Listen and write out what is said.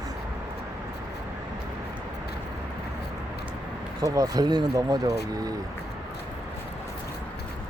거봐, 걸리면 넘어져, 거기.